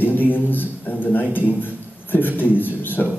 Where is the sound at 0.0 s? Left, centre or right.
Left.